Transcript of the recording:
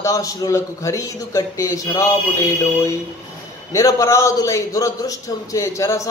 దాశ్రులకు ఖరీదు కట్టే షరాబు నేడోయ్. నిరపరాధులై దురదృష్టం చే.